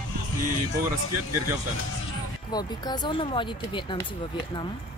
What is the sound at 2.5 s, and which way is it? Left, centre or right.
Speech, centre.